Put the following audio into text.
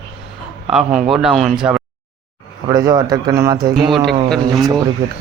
આખું ગોડાઉન છે. આપણે જો આ ટ્રેક્ટરની માથે jumbo tractor, jumbo. છપરી fit.